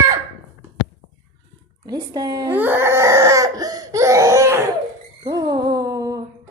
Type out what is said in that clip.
Eslem. Go.